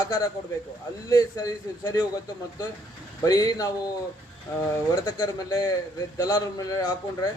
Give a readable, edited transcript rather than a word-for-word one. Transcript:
ಸಹಕಾರ ಕೊಡಬೇಕು. ಅಲ್ಲೇ ಸರಿ ಸರಿ ಹೋಗುತ್ತೆ. ಮತ್ತು ಬರೀ ನಾವು ವರ್ತಕರ ಮೇಲೆ, ದಲಾಲರ ಮೇಲೆ ಹಾಕೊಂಡ್ರೆ.